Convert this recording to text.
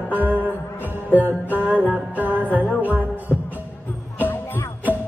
ตา หลับตาหลับตาสารวัน